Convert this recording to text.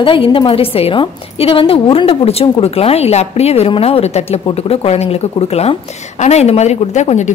அதான் இந்த மாதிரி செய்கிறோம். இதை வந்து உருண்டை பிடிச்சும் கொடுக்கலாம், இல்லை அப்படியே வெறுமனா ஒரு தட்டில் போட்டு கூட குழந்தைங்களுக்கு கொடுக்கலாம். ஆனால் இந்த மாதிரி கொடுத்தா கொஞ்சம்.